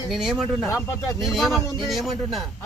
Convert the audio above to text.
నేనేమంటున్నా?